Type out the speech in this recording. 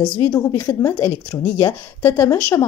تزويده بخدمات إلكترونية تتماشى مع.